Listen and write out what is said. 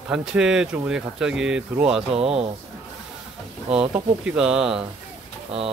단체 주문이 갑자기 들어와서 떡볶이가